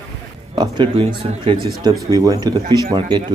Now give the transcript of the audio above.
After doing some crazy stuff, we went to the fish market to